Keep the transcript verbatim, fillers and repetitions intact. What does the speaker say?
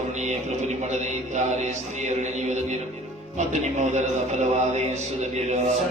ಕರುಣೆಯ ಪ್ರಭು ನಿಮ್ಮೊಡನೆ ಇದ್ದಾರೆ. ಸ್ತ್ರೀಯರಲ್ಲಿ ನೀವು ಧನ್ಯರು ಮತ್ತು ನಿಮ್ಮ ಉದರದ ಫಲವಾದ ಯೇಸು ಧನ್ಯರು.